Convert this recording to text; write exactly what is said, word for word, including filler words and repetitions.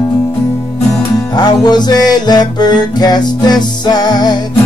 I was a leper cast aside.